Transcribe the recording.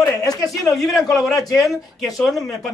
És que sí, en el llibre han col·laborat gent que són, per